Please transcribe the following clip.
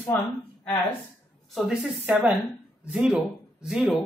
One as, so this is 7 0 0.